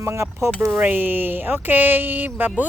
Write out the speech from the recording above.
Mga pobre. Okay, babu.